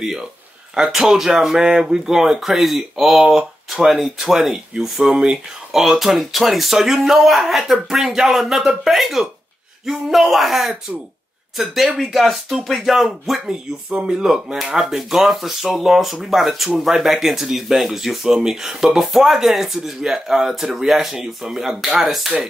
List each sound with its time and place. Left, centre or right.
0.7 s speech: centre
5.7 s speech: centre
11.7 s speech: centre